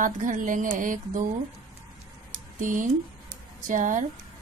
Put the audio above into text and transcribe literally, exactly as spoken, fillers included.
सात घर लेंगे, एक दो तीन चार।